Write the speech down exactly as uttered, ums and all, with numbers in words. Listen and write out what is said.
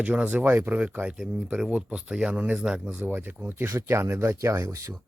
Називаю, привикайте. Мені перевод постійно, не знаю, як називати, як воно. Ті, що тягне, да, тяги ось.